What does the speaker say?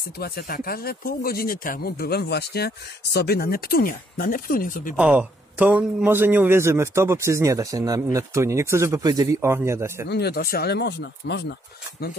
Sytuacja taka, że pół godziny temu byłem właśnie sobie na Neptunie. Na Neptunie sobie byłem. O, to może nie uwierzymy w to, bo przecież nie da się na Neptunie. Niektórzy by powiedzieli, o, nie da się. No nie da się, ale można, można. No to